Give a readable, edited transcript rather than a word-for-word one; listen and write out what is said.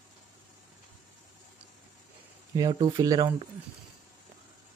You have to fill around.